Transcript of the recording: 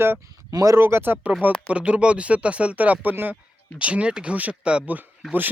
मर रोगाचा प्रादुर्भाव दिसत असेल तर आपण झिनेट घेऊ शकता. बुरशी.